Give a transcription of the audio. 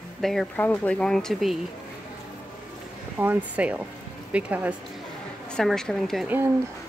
They are probably going to be on sale because summer's coming to an end.